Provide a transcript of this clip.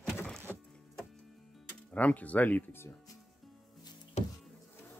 Рамки залиты все.